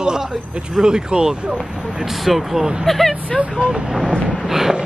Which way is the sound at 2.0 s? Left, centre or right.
Centre.